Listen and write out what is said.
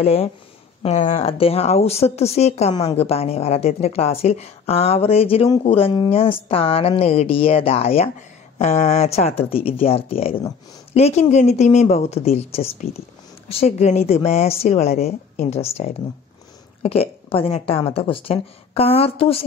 അദ്ദേഹം ഔസത്ത് say come അങ്ക് പാനേവാല, അദ്ദേഹത്തിന്റെ ക്ലാസ്സിൽ ആവറേജിലും കുറഞ്ഞ സ്ഥാനം നേടിയതായ ഛാത്രതി വിദ്യാർത്ഥിയായിരുന്നു. ലേക്കിൻ ഗണിതമേ ബഹുത്ത് ദിൽചസ്പി തി. പക്ഷേ ഗണിത് മാത്സിൽ വളരെ ഇൻട്രസ്റ്റ് ആയിരുന്നു. Okay, 18-ാമത്തെ question, കാർത്തൂസ്.